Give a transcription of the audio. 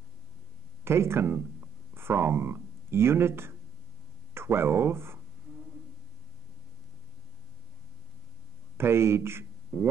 Taken from Unit 12, page.